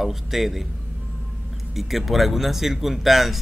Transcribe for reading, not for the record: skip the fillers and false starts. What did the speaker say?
A ustedes y que por alguna circunstancia.